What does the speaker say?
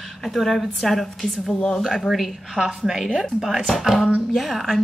I thought I would start off this vlog. I've already half made it, but yeah, I'm